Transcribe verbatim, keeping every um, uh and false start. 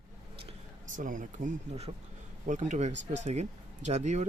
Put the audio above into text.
আসসালামু আলাইকুম দর্শক, welcome to Bag Express again. জাদিওর।